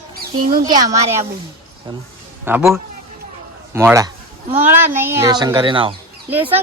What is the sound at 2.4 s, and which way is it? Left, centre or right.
A child's voice, centre.